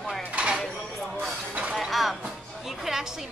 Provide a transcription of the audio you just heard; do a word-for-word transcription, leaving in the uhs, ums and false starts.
More better than this one. But um, you could actually.